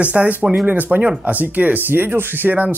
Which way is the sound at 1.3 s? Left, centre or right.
Right.